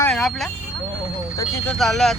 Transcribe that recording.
आहे ना आपल्या, तर तिथं चाललोय.